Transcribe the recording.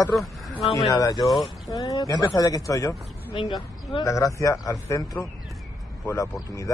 Y nada, yo voy a empezar ya que estoy yo. Venga. Las gracias al centro por la oportunidad.